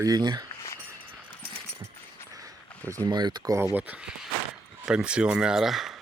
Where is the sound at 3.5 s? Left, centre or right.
Right.